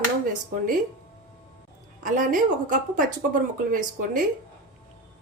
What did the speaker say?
అన్నం వేసుకోండి. అలానే ఒక కప్పు పచ్చి కొబ్బరి ముక్కలు వేసుకోండి.